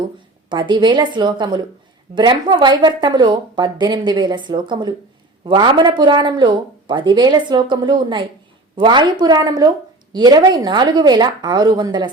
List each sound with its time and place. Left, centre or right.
0.5 s a woman's voice: centre